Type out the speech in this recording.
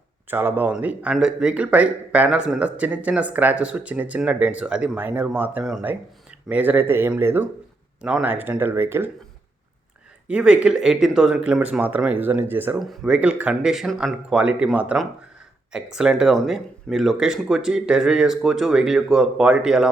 చాలా బాగుంది. And vehicle pi panels మీద చిన్న చిన్న స్క్రాచెస్, చిన్న చిన్న డెంట్స్, అది మైనర్ మాత్రమే ఉన్నాయి. మేజర్ అయితే ఏం లేదు. Non accidental vehicle. ఈ వెహికల్ 18,000 కిలోమీటర్స్ మాత్రమే యూజ్ అనేది చేశారు. Vehicle condition and quality మాత్రం ఎక్సలెంట్గా ఉంది. మీరు లొకేషన్కి వచ్చి టెస్ట్ డ్రైవ్ చేసుకోవచ్చు. వెహికల్ యొక్క క్వాలిటీ ఎలా.